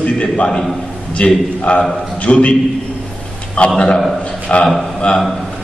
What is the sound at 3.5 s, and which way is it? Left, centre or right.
A man's voice, left.